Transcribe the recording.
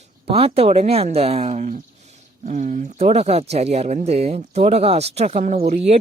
பார்த்த உடனே அந்த தோடகாச்சாரியார் வந்து தோடகா அஷ்டகம்னு ஒரு